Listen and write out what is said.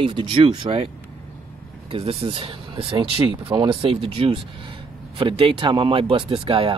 The juice, right? Because this ain't cheap. If I want to save the juice for the daytime, I might bust this guy out.